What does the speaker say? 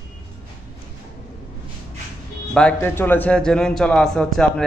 বাইকটা চলেছে জেনুইন চলা আছে হচ্ছে আপনার।